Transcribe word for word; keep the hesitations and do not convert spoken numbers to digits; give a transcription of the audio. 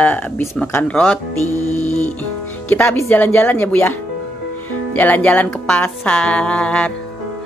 Habis makan roti. Kita habis jalan-jalan ya, Bu ya. Jalan-jalan ke pasar.